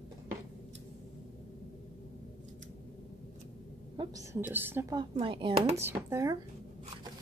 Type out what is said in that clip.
Oops, and just snip off my ends there.